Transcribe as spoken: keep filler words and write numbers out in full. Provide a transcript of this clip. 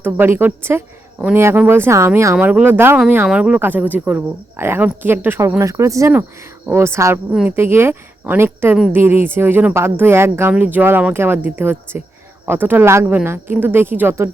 বাড়ি করছে। উনি এখন বলছে আমি আমারগুলো দাও, আমি আমারগুলো কাচাকুচি করব। আর এখন কি একটা সর্বনাশ করেছে জানো, ও সার্ফ নিতে গিয়ে অনেকটা দিয়ে দিয়েছে, ওই জন্য বাধ্য হয়ে এক গামলি জল আমাকে আবার দিতে হচ্ছে। অতটা লাগবে না, কিন্তু দেখি যত।